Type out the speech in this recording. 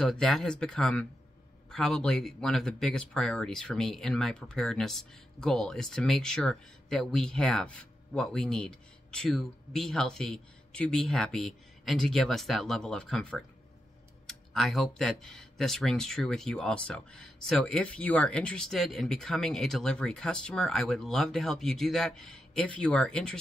So that has become probably one of the biggest priorities for me in my preparedness goal, is to make sure that we have what we need to be healthy, to be happy, and to give us that level of comfort. I hope that this rings true with you also. So if you are interested in becoming a delivery customer, I would love to help you do that. If you are interested